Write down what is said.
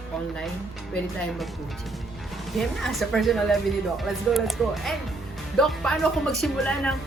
Online, pwede tayong mag-coaching. Game na sa personal level ni Doc. Let's go, let's go. And Doc, paano ako magsimula ng